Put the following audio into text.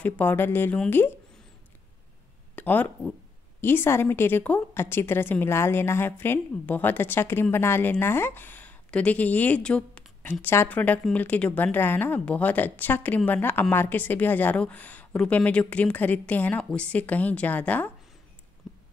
Powder ले लूँगी और ये सारे मटेरियल को अच्छी तरह से मिला लेना है फ्रेंड। बहुत अच्छा क्रीम बना लेना है। तो देखिए ये जो चार प्रोडक्ट मिलके जो बन रहा है ना, बहुत अच्छा क्रीम बन रहा है। अब मार्केट से भी हज़ारों रुपए में जो क्रीम खरीदते हैं ना, उससे कहीं ज़्यादा।